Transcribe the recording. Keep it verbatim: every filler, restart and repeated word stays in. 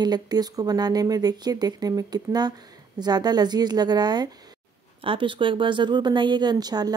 लगती है इसको बनाने में। देखिए देखने में कितना ज़्यादा लजीज लग रहा है। आप इसको एक बार ज़रूर बनाइएगा, इंशाअल्लाह।